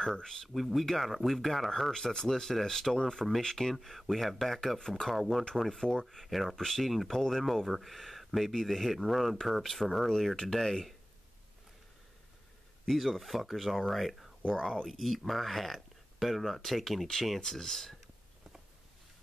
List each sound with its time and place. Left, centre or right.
0.1 s speech: centre
0.5 s speech: centre
12.8 s speech: centre
14.5 s speech: centre
14.9 s speech: centre